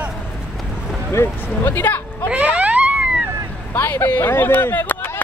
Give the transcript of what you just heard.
Oh tidak. Oh tidak. Baik, be. Baik, be.